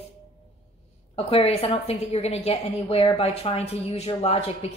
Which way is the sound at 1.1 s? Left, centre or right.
Left.